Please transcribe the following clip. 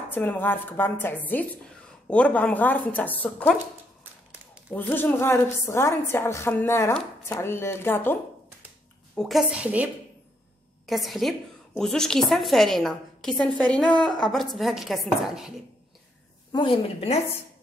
8 مغارف كبار نتاع الزيت، وربع مغارف نتاع السكر، وزوج مغارف صغار نتاع الخماره تاع الكاطو، وكاس حليب، كاس حليب، وزوج كيسان فرينه. كيسان فرينه عبرت بهذا الكاس نتاع الحليب. المهم البنات.